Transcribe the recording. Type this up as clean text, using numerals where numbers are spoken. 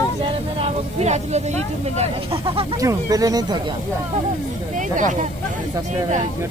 क्यों पहले नहीं था क्या? नहीं था।